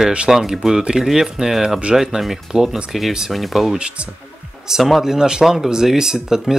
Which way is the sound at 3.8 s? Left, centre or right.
Right.